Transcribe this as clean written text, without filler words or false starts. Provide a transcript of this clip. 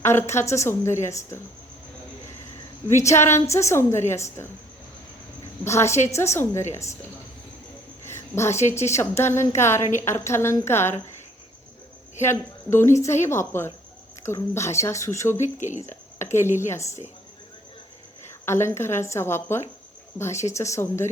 अर्थाचं सौंदर्य असतं, विचारांचं सौंदर्य असतं, भाषेचं सौंदर्य असतं. भाषेचे शब्दालंकार आणि अर्थालंकार ह्या दोन्हीचाही वापर करून भाषा सुशोभित केलेली असते. अलंकाराचा वापर भाषेचं सौंदर्य.